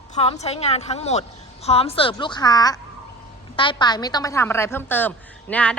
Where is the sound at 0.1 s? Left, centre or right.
Left.